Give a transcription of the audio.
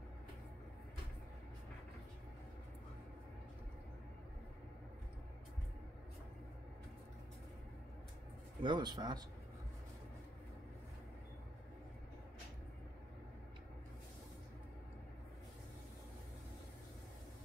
That was fast.